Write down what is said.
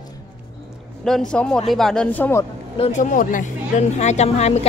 Đơn số 1 đi vào đơn số 1. Đơn số 1 này, đơn 220k.